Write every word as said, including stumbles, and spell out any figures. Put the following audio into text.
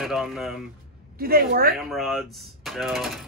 On them. Do they work? Ramrods. No.